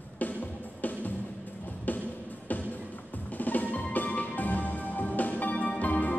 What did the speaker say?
(no speech)